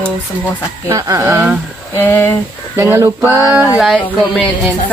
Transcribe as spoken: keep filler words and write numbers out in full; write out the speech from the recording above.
Sembuh sakit. Uh, uh, uh. Okay. Jangan lupa like, comment and.